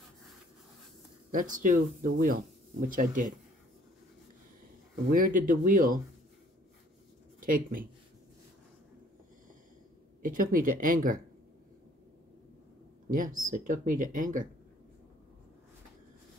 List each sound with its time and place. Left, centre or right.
1.3 s speech: right
5.1 s speech: right
7.3 s speech: right
10.2 s speech: right
13.1 s speech: right